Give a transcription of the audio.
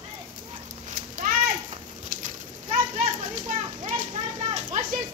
Guys, come back.